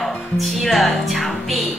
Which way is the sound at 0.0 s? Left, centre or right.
Centre.